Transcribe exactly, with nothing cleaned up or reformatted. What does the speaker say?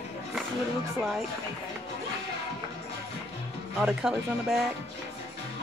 This is what it looks like. All the colors on the back.